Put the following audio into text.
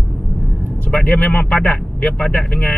Sebab dia memang padat. Dia padat dengan